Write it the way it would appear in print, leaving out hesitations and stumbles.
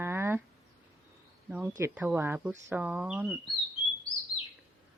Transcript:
น้องเกตถวาพุทธซ้อน